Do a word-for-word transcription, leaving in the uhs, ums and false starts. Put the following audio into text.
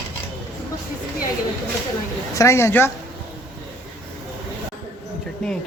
ತುಂಬ ಕ್ರಿಸ್ಪಿ ಆಗಿದೆ, ತುಂಬ ಚೆನ್ನಾಗಿದೆ. ಚೆನ್ನಾಗಿದೆ ಅಜ್ಜ ಚಟ್ನಿ.